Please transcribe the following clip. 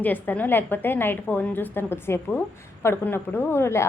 చేస్తాను. లేకపోతే night phone చూస్తాను కొద్దిసేపు పడుకున్నప్పుడు.